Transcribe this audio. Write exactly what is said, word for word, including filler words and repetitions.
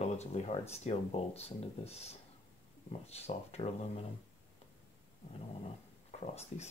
Relatively hard steel bolts into this much softer aluminum. I don't wanna cross these.